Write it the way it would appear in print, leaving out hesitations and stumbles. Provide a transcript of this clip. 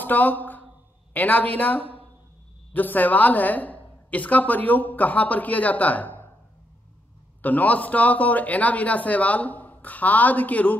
Nostoc anabaena जो शैवाल है इसका प्रयोग कहां पर किया जाता है? तो नॉस्टॉक और एनाबीना शैवाल खाद के रूप